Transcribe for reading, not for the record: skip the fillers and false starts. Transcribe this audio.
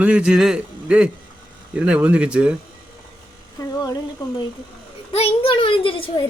ஒளிஞ்சுக்கிச்சு. டேய், என்ன ஒளிஞ்சுக்கிச்சு? அது ஒளிஞ்சுக்கும் போயிட்டு. இதோ இங்க ஒன்று ஒளிஞ்சிருச்சு பாரு.